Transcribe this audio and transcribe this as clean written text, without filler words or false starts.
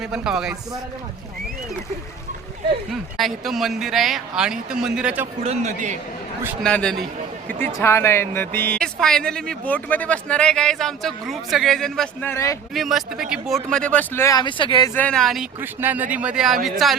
तुम्ही पण खावा गाईस. इथं मंदिर आहे आणि इथं मंदिराच्या पुढं नदी आहे, कृष्णा नदी. किती छान आहे नदी. फायनली मी बोट मध्ये बसणार आहे गाईज. आमचं ग्रुप सगळेजण बसणार आहे. मी मस्तपैकी बोट मध्ये बसलोय आम्ही सगळेजण आणि कृष्णा नदीमध्ये आम्ही चालू.